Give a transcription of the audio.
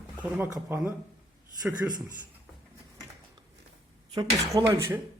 Koruma kapağını söküyorsunuz. Sökmesi kolay bir şey.